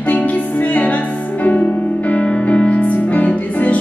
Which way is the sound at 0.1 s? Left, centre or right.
Left.